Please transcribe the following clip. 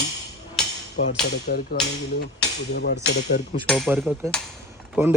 Parts കടക്കാർക്കാണെങ്കിലും പുതിയ parts കടക്കാർക്കും ഷോപ്പുകാർക്കൊക്കെ കൊണ്ട്.